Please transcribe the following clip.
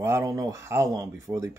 I don't know how long before they